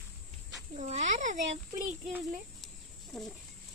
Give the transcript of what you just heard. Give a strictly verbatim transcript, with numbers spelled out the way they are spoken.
இங்க வாரது எப்படி இருக்குன்னு.